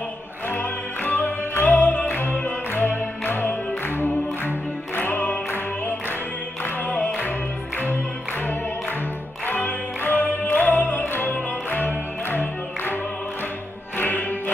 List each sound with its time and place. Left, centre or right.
0.5 s music: left